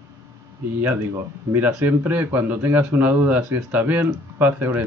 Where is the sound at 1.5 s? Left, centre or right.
Right.